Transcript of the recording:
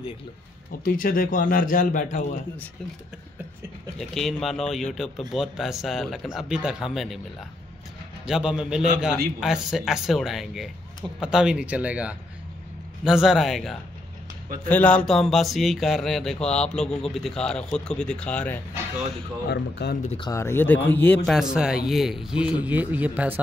देख लो। और पीछे देखो, अनर जल बैठा हुआ है। यकीन मानो, यूट्यूब पे बहुत पैसा है, लेकिन अभी तक हमें नहीं मिला। जब हमें मिलेगा, ऐसे ऐसे उड़ाएंगे, पता भी नहीं चलेगा, नजर आएगा। फिलहाल तो हम बस यही कर रहे हैं। देखो, आप लोगों को भी दिखा रहे हैं, खुद को भी दिखा रहे हैं। दिखाओ, दिखाओ। और मकान भी दिखा रहे हैं। ये देखो, ये पैसा है, ये पैसा।